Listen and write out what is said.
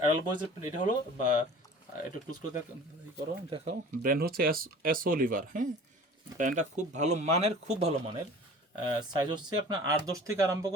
Adult বয়েজের এটা হলো, বা এটা ক্লোজ করে করো, দেখাও। ব্র্যান্ড হচ্ছে এস অলিভার। হ্যাঁ, ব্র্যান্ডটা খুব ভালো মানের, খুব ভালো মানের। সাইজ হচ্ছে আপনার 8-10 থেকে আরম্ভ।